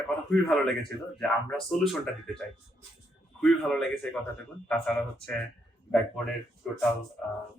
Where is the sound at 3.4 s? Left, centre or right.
Centre.